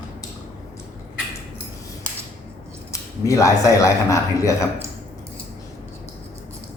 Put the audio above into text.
มีหลายไซส์หลายขนาดให้เลือกครับ